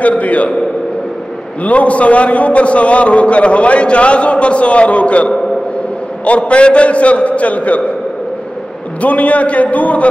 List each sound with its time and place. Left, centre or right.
0.0 s a man's voice: left
1.6 s a man's voice: left
9.0 s a man's voice: left